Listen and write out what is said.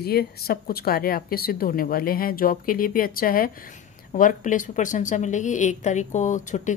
सब कुछ कार्य आपके सिद्ध होने वाले हैं। जॉब के लिए भी अच्छा है, वर्क प्लेस पर प्रशंसा मिलेगी। 1 तारीख को छुट्टी।